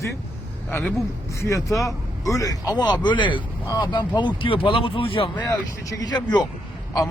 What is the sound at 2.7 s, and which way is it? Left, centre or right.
Speech, left.